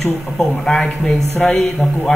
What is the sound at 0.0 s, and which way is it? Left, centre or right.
A man's voice, centre.